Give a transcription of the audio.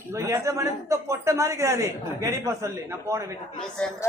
உங்க எஜமானி சுத்த பொட்டை மாதிரி இருக்கிறாரு. கெடிப்பா சொல்லு, நான் போன வீட்டுக்கு. நீ சென்ற.